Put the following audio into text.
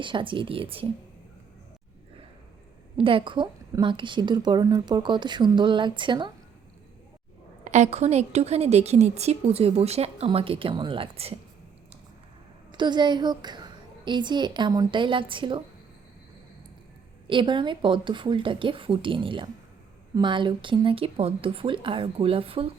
সাজিয়ে দিয়েছি। দেখো মাকে সিঁদুর পরানোর পর কত সুন্দর লাগছে না? এখন একটুখানি দেখে নিচ্ছি পুজোয় বসে আমাকে কেমন লাগছে। তো যাই হোক, এই যে এমনটাই লাগছিল। এবার আমি পদ্ম ফুলটাকে ফুটিয়ে নিলাম। মা লক্ষ্মীর নাকি পদ্ম ফুল আর গোলাপ ফুল।